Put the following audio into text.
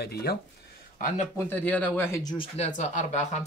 هذه عندنا pointa ديالها 1 2 3 4 5.